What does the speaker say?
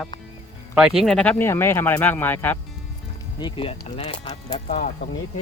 ปล่อยทิ้งเลยนะครับเนี่ยไม่ทำอะไรมากมายครับ นี่คืออันแรกครับ แล้วก็ตรงนี้ที่